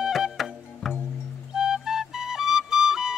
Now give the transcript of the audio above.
(no speech)